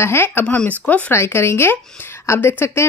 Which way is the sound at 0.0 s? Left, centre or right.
Left.